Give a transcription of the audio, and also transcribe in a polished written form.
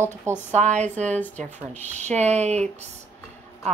Multiple sizes, different shapes.